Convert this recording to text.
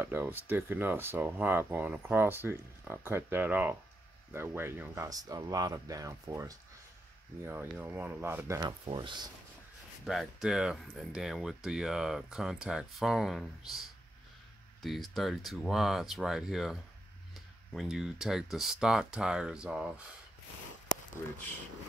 That was sticking up so hard going across it, I cut that off. That way you don't got a lot of downforce. You know, you don't want a lot of downforce back there. And then with the contact foams, these 32 watts right here, when you take the stock tires off, which